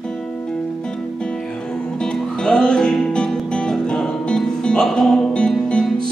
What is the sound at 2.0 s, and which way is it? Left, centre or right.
Music, left.